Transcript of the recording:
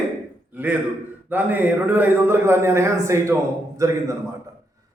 లేదు. దాన్ని 2500కి దాన్ని ఎన్హాన్స్ చేయటం జరిగిందనమాట.